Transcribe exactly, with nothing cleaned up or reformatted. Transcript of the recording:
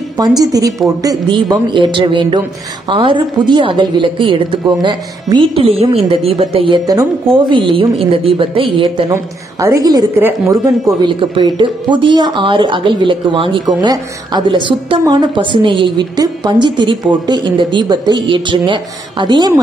பஞ்சு திரி போட்டு தீபம் ஏற்ற வேண்டும். ஆறு புதிய அகல் விளக்கு எடுத்துக்கோங்க. வீட்டிலையும் இந்த தீபத்தை ஏத்தணும், கோவில்லையும் இந்த தீபத்தை ஏத்தணும். அருகில் இருக்கிற முருகன் கோவிலுக்கு போயிட்டு புதிய ஆறு அகல் விளக்கு வாங்கிக்கோங்க. அதுல சுத்தமான பசுனையை விட்டு பஞ்சு திரி போட்டு இந்த தீபத்தை ஏற்றுங்க. அதே